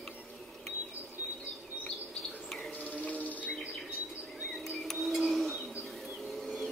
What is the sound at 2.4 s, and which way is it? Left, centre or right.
Bird, centre.